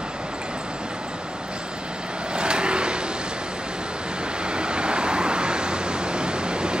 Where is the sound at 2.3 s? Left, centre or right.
Right.